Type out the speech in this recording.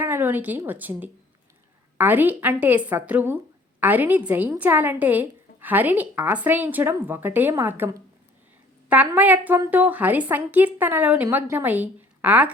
ఆచరణలోనికి వచ్చింది. అరి అంటే శత్రువు, అరిని జయించాలంటే హరిని ఆశ్రయించడం ఒకటే మార్గం. తన్మయత్వంతో హరి సంకీర్తనలో నిమగ్నమై.